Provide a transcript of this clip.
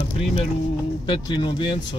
Na primjer u Petrinom vencu.